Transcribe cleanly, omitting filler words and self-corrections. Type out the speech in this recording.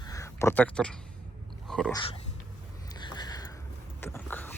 Протектор хороший. Так.